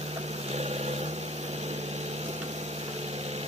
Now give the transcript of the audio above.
(no speech)